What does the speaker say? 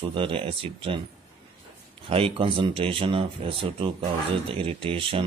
To the acid rain. High concentration of SO2 causes the irritation.